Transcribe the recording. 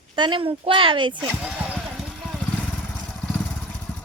તને મૂકવા આવે છે.